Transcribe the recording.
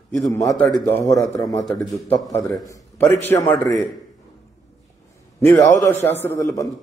ಇದು ಮಾತಾಡಿದ್ದು ಅಹೋರಾತ್ರ ಮಾತಾಡಿದ್ದು ತಪ್ಪಾದ್ರೆ ಪರೀಕ್ಷೆ ಮಾಡ್ರಿ. ನೀವು ಯಾವುದೋ ಶಾಸ್ತ್ರದಲ್ಲಿ ಬಂದು.